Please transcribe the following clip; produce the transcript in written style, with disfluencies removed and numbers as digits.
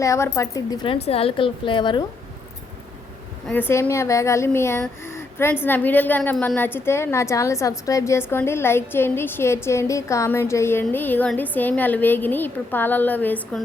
Flavour పట్టిద్ది friends, యాలకుల flavour. సేమియా వేగాలి. మీ ఫ్రెండ్స్, నా వీడియోలు కనుక మన నచ్చితే నా ఛానల్ సబ్స్క్రైబ్ చేసుకోండి, లైక్ చేయండి, షేర్ చేయండి, కామెంట్ చేయండి. ఇగోండి సేమియాలు వేగిని ఇప్పుడు పాలల్లో వేసుకుంటాం.